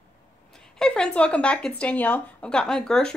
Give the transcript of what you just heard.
Hey friends, welcome back. It's Danielle. I've got my grocery